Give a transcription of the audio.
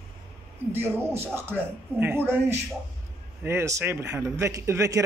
ندير رؤوس أقلام ونقول راني نشفى. إيه، صعيب الحال، الذاكرة.